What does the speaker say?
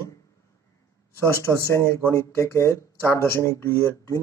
ষষ্ঠ শ্রেণীর গণিত থেকে 4.2 এর 2।